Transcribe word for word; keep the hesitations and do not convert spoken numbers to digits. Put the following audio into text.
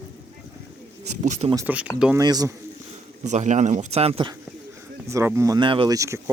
Спустимось трошки донизу, заглянемо в центр, зробимо невеличке коло.